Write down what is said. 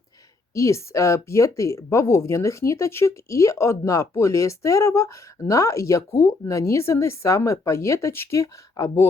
Із п'яти бавовняних ніточок і одна поліестерова, на яку нанізані саме паєточки або